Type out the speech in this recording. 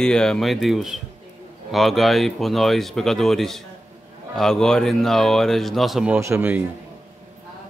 Mãe de Deus, rogai por nós, pecadores, agora e na hora de nossa morte. Amém.